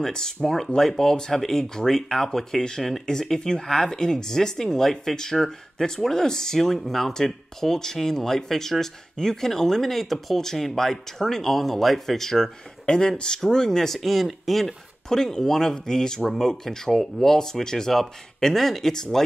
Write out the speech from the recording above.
That smart light bulbs have a great application is if you have an existing light fixture that's one of those ceiling mounted pull chain light fixtures, you can eliminate the pull chain by turning on the light fixture and then screwing this in and putting one of these remote control wall switches up, and then it's